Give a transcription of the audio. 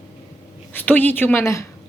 Стоїть у мене.